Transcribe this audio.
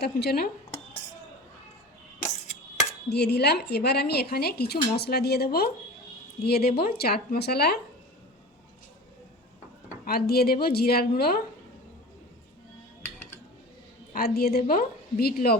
কুচোনো দিয়ে দিলাম। এবার আমি এখানে কিছু মশলা দিয়ে দেব। দিয়ে দেব চাট মশলা, আর দিয়ে দেব জিরার গুঁড়ো, আর দিয়ে দেব বিট লবণ।